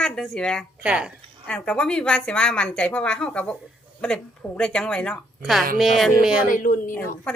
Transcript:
จังซี่แหม ค่ะ ก็บ่มีว่าสิว่ามั่นใจเพราะว่าเฮาก็บ่ได้ผูกได้จังไว้เนาะ ค่ะแม่นแม่น ได้รุ่นนี้เนาะ พอ